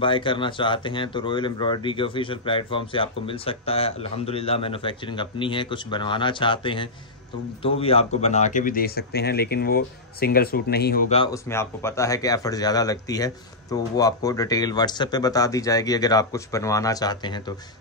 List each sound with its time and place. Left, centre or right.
0.0 s speech: centre
11.3 s speech: centre